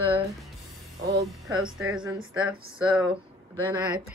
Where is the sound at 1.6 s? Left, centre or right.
Centre.